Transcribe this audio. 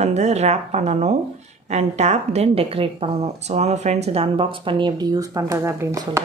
வந்து ரேப் பண்ணணும் and tape then decorate பண்ணணும். ஸோ வாங்க ஃப்ரெண்ட்ஸ், இதை அன்பாக்ஸ் பண்ணி எப்படி யூஸ் பண்ணுறது அப்படின்னு சொல்கிறேன்.